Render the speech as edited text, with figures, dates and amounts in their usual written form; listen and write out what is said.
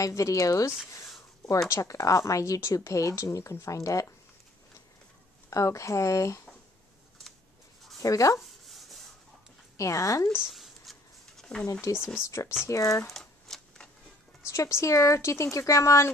Videos, or check out my YouTube page and you can find it. Okay, here we go. And we're going to do some strips here. Strips here. Do you think your grandma and